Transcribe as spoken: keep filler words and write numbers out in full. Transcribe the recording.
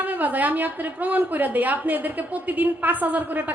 বাজায়। আমি আপনার প্রমাণ করে দেই, আপনি এদেরকে প্রতিদিন পাঁচ হাজার করে টাকা।